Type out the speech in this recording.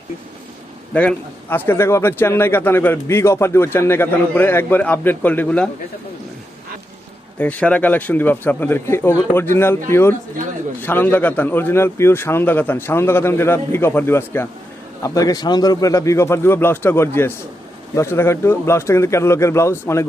দেখেন, আজকে দেখো আপনার চেন্নাই কাতান একবার বিগ অফার দিব। চেন্নাই কাতান উপরে একবার আপডেট কোয়ালিটিগুলা দেখেন, সেরা কালেকশন দিব আজকে আপনাদেরকে। অরিজিনাল পিওর সানন্দা কাতান, অরিজিনাল পিওর সানন্দা কাতান। সানন্দা কাতান যেটা বিগ অফার দিব আজকে আপনাকে। সানন্দার উপরে একটা বিগ অফার দিব। ব্লাউজটা গর্জিয়াস। ব্লাউজটা দেখো একটু। ব্লাউজটা কিন্তু ক্যাটালগের ব্লাউজ অনেক।